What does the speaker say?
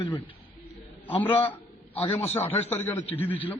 Management. আমরা আগে মাসে 28 তারিখে একটা চিঠি দিয়েছিলাম।